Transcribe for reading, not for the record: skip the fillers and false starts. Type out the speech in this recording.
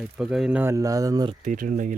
കയ്പക്ക പിന്നെ വല്ലാതെ നിർത്തിയിട്ടുണ്ടെങ്കിൽ.